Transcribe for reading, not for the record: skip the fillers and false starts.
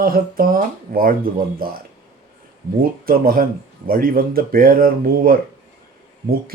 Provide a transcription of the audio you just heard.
வாழ்ந்து வந்தார். மூத்த மகன் வழிவந்த பேரர் மூவர்.